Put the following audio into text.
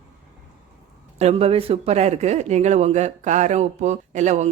ரொம்பவே சூப்பராக இருக்குது. நீங்களும் உங்கள் காரம் உப்பு எல்லாம்.